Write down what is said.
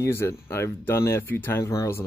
Use it. I've done that a few times when I was in